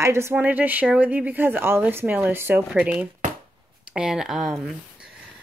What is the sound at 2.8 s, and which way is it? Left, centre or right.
Speech, right.